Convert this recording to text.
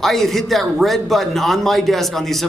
I have hit that red button on my desk on the